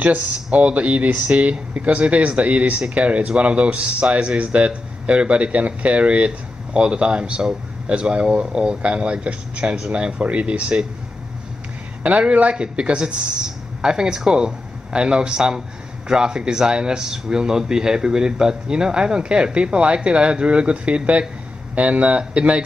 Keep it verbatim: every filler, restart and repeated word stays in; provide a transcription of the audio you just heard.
Just all the E D C, because it is the E D C carry. It's one of those sizes that everybody can carry it all the time, so that's why all, all kind of like just change the name for E D C. And I really like it because it's, I think it's cool. I know some graphic designers will not be happy with it, but you know, I don't care. People liked it. I had really good feedback, and uh, it makes